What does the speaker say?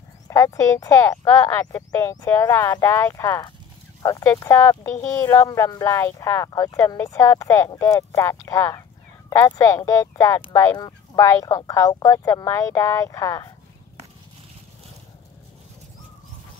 ถ้าชื้นแฉะก็อาจจะเป็นเชื้อราได้ค่ะ เขาจะชอบที่ร่มรำไรค่ะ เขาจะไม่ชอบแสงแดดจัดค่ะ ถ้าแสงแดดจัดใบของเขาก็จะไหม้ได้ค่ะ